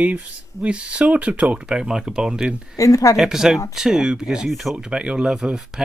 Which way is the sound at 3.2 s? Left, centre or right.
Centre.